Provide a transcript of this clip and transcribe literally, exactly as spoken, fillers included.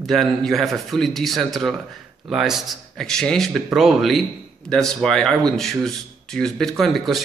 Then you have a fully decentralized exchange, but probably that's why I wouldn't choose to use Bitcoin, because